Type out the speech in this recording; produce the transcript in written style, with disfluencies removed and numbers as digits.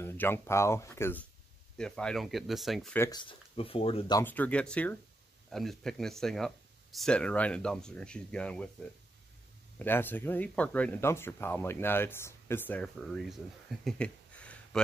In the junk pile, because if I don't get this thing fixed before the dumpster gets here, I'm just picking this thing up, setting it right in the dumpster, and she's gone with it. My dad's like, well, you parked right in the dumpster pile. I'm like, no, it's there for a reason. But